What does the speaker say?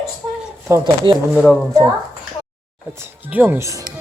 Tamam. İyi, bunları alalım tamam. Hadi gidiyor muyuz?